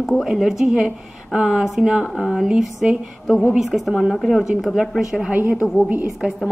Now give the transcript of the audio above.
को एलर्जी है सीना लीफ से तो वो भी इसका इस्तेमाल ना करें, और जिनका blood pressure high है तो वो भी इसका इस्तेमाल।